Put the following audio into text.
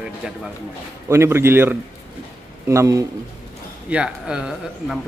Dijadwal semuanya. Oh, ini bergilir 6. Ya, 6.